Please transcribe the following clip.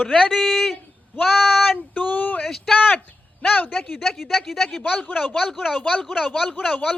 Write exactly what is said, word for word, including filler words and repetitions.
Ready, one two start. নাও দেখি দেখি দেখি দেখি, বল কুড়াও বল কুড়াও বল কুড়াও বল কুড়াও বল।